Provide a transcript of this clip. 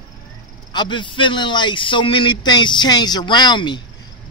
I've been feeling like so many things change around me.